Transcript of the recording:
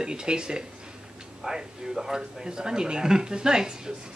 You taste it. I do the hardest thing. It's oniony. It's nice.